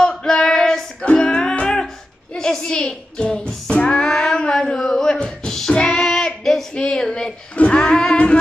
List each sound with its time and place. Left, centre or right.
0.0 s female singing: centre
1.0 s music: centre
5.8 s female singing: centre
6.8 s a sound: centre
7.5 s music: left